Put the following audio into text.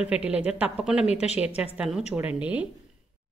Fertiliser తప్పకుండా మీతో share చేస్తాను, చూడండి.